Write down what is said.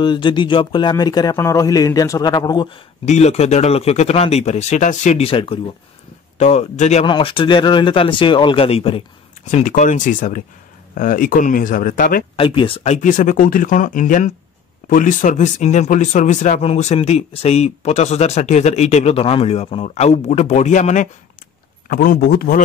ଯଦି ଜବ୍ କଲେ, ଆମେରିକାରେ ଆପଣ ରହିଲେ, ଇଣ୍ଡିଆନ୍ ସରକାର ଆପଣଙ୍କୁ 2 ଲକ୍ଷ, 1.5 ଲକ୍ଷ କେତେ ଟଙ୍କା ଦେଇପାରେ, ସେଇଟା ସିଏ ଡିସାଇଡ଼୍ କରିବ। ତ ଯଦି ଆପଣ ଅଷ୍ଟ୍ରେଲିଆରେ ରହିଲେ, ତାହେଲେ ସେ ଅଲଗା ଦେଇପାରେ, ସେମିତି କରେନ୍ସି ହିସାବରେ, ଇକୋନୋମି ହିସାବରେ। ତାପରେ ଆଇପିଏସ୍। ଆଇପିଏସ୍ ଏବେ କହୁଥିଲି କ'ଣ, Indian police service. Indian police ସର୍ଭିସରେ ଆପଣଙ୍କୁ ସେମିତି ସେଇ 50,000, 60,000 ଏଇ ଟାଇପ୍ର ଦରମା ମିଳିବ ଆପଣଙ୍କର। ଆଉ ଗୋଟେ ବଢ଼ିଆ, ମାନେ ଆପଣଙ୍କୁ ବହୁତ ଭଲ।